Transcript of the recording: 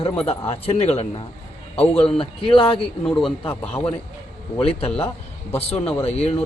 ಧರ್ಮದ ಆಚರಣೆಗಳನ್ನು ಅವುಗಳನ್ನು ಕೀಳಾಗಿ ನೋಡುವಂಥ ಭಾವನೆ ಒಳಿತಲ್ಲ. ಬಸವಣ್ಣವರ 700.